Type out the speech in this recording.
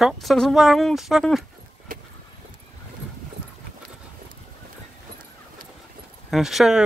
As well, so. And show.